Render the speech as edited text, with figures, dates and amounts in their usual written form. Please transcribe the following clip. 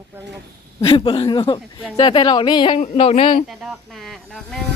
เปลืองงบ เปลืองงบ เปลือง แต่ดอกนี่ยังดอกหนึง แต่ดอกหนาดอกหนึง